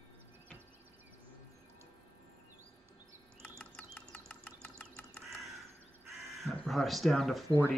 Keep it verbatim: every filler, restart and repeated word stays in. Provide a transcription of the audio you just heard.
That brought us down to forty.